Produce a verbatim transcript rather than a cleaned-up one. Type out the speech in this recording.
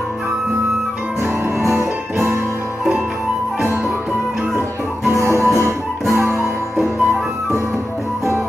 (no speech)